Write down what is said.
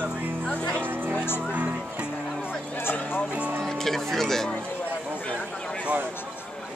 I can't feel that. Okay. Sorry.